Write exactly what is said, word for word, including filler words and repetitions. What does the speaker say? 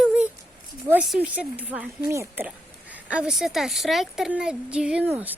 восемьдесят два метра, а высота Шрайктерна девяносто.